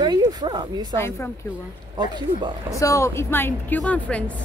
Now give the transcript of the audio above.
Where are you from? You sound I'm from Cuba. Oh, Cuba. Okay. So if my Cuban friends